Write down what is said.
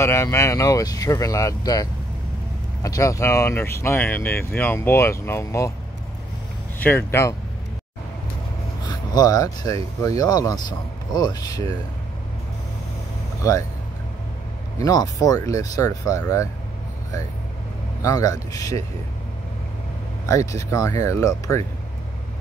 That man always tripping like that. I just don't understand these young boys no more. Sure don't. Boy, I tell you, boy, y'all on some bullshit. Like, you know I'm forklift certified, right? Like, I don't gotta do shit here. I could just go in here and look pretty.